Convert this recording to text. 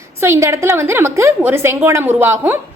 So இந்த இடத்துல வந்து நமக்கு ஒரு செங்கோணம் உருவாகும்.